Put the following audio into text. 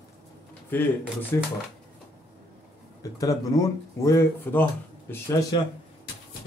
في الريسيفر الثلاث بنون، وفي ظهر الشاشة.